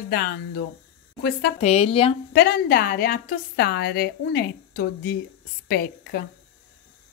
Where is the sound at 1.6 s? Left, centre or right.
Left.